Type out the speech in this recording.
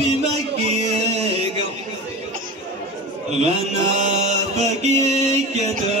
Maggiga. Ɣanna fagikkat.